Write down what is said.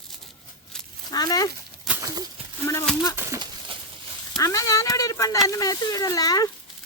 അതെ, നമ്മുടെ പൊങ്ങ. അമ്മ, ഞാനിവിടെ ഇരിപ്പുണ്ട്, എന്റെ മേത്ത് വീടല്ലേ.